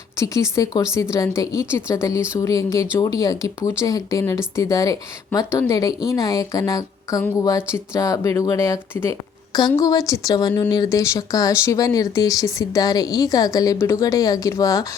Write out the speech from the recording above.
ಚಿಕಿತ್ಸೆ ಕೊಡಿಸಿದ್ರಂತೆ. ಈ ಚಿತ್ರದಲ್ಲಿ ಸೂರ್ಯಂಗೆ ಜೋಡಿಯಾಗಿ ಪೂಜಾ ಹೆಗ್ಡೆ ನಟಿಸ್ತಿದ್ದಾರೆ. ಮತ್ತೊಂದೆಡೆ ಈ ನಾಯಕನ ಕಂಗುವ ಚಿತ್ರ ಬಿಡುಗಡೆಯಾಗ್ತಿದೆ. ಕಂಗುವ ಚಿತ್ರವನ್ನು ನಿರ್ದೇಶಕ ಶಿವ ನಿರ್ದೇಶಿಸಿದ್ದಾರೆ. ಈಗಾಗಲೇ ಬಿಡುಗಡೆಯಾಗಿರುವ.